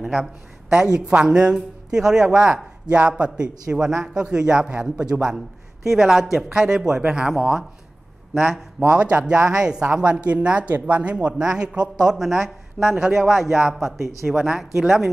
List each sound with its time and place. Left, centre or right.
0.0 s a woman's voice: centre
8.8 s speech: centre